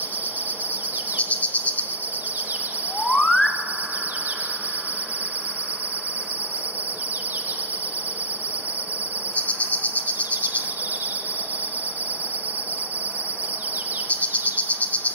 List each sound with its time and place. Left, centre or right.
1.3 s insect: left
3.0 s a sound: left
9.3 s cricket: left
14.0 s insect: left